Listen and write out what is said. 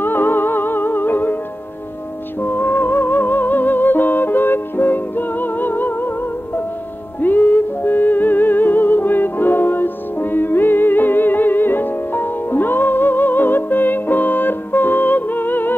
Child of the kingdom, be filled with the Spirit, nothing but fullness.